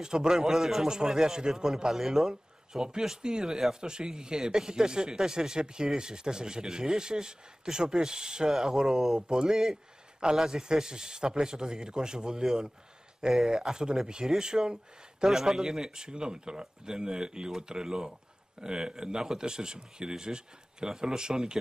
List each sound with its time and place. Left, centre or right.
0.0 s a man's voice: centre